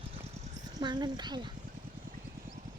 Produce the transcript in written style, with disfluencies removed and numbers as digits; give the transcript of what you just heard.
मांगन खायला.